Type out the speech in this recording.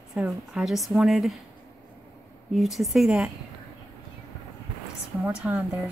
So I just wanted you to see that. Just one more time, there's